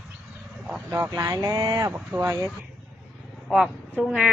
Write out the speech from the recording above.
ออกดอกหลายแล้วบักถั่วยายออกสู่งา